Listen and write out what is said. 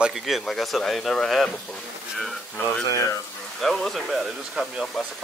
Like again, like I said, I ain't never had before. Yeah. You know what I'm saying? Gas, bro. That wasn't bad. It just caught me off by surprise.